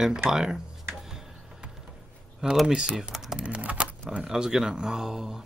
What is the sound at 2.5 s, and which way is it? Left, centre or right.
Speech, centre.